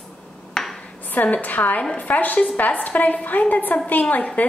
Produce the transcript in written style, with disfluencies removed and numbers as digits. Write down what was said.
Some thyme. Fresh is best, but I find that something like this